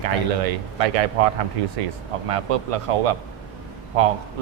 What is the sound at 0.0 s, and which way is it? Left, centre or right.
Speech, right.